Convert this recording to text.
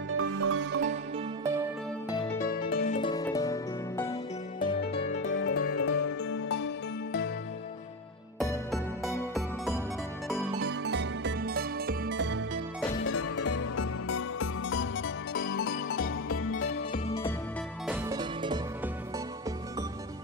(no speech)